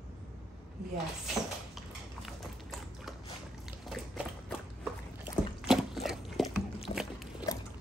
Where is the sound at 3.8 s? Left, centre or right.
Centre.